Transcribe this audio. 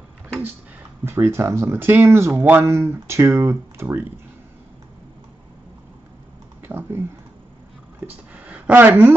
Paste. And 3 times on the teams. 1, 2, 3. Copy. Paste. All right.